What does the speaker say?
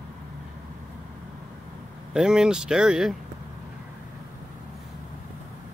I didn't mean to scare you.